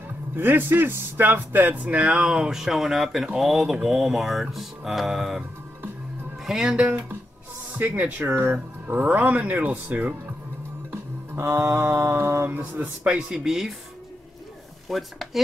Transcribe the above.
This is stuff that's now showing up in all the Walmarts. Panda Signature Ramen Noodle Soup. This is the spicy beef. What's